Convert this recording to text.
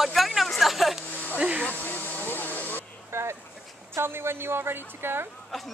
Gangnam Style. Right. Tell me when you are ready to go.